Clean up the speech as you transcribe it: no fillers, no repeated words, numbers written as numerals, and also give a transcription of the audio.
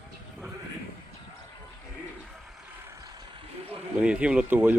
วันนี้ทีมรถตู้อยู่